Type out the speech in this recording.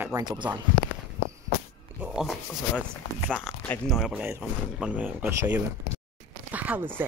Rain on. Oh, so that's that. I have no idea what it is. I'm going to show you. What the hell is this?